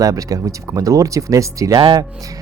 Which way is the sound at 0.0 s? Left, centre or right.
Right.